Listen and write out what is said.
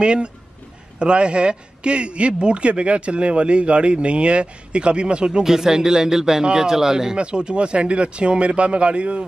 Main राय है कि ये बूट के बगैर चलने वाली गाड़ी नहीं है। ये कभी मैं सोचूं कि सैंडल एंडल पहन के चला लें, मैं सोचूंगा सैंडल अच्छे हों मेरे पास, मैं गाड़ी।